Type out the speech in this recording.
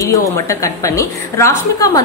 வீடியோவை மட்டும் கட் பண்ணி ராஷ்மிகா.